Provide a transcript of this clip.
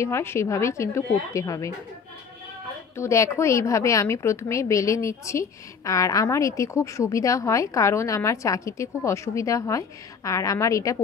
হয় সেভাবেই কিন্তু করতে হবে। তো দেখো এইভাবে আমি প্রথমে বেলে নিচ্ছি, আর আমার এতে খুব সুবিধা হয়, কারণ আমার চাকিতে খুব অসুবিধা হয়, আর আমার এটা।